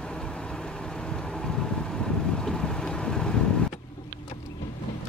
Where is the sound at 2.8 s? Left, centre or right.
Centre.